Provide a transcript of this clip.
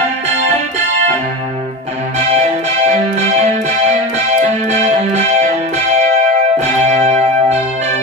(no speech)